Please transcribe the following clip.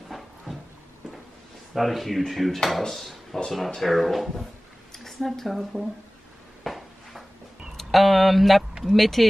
Not a huge, huge house. Also not terrible. It's not terrible. N ap mete.